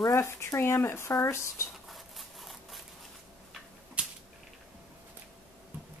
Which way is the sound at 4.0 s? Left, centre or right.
Centre.